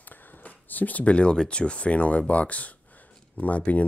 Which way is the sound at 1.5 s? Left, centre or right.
Left.